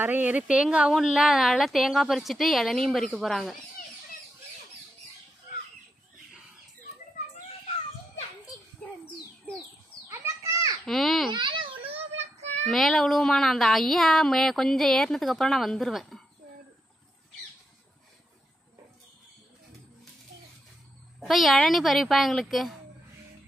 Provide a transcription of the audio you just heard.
மரம் ஏறி தேங்காவும் இல்லை, அதனால தேங்காய் பறிச்சுட்டு இளநியும் பறிக்க போகிறாங்க. மேலே விழுவுமான அந்த ஐயா கொஞ்சம் ஏறினதுக்கு அப்புறம் நான் வந்துடுவேன். இப்போ இளநி பறிப்பா எங்களுக்கு.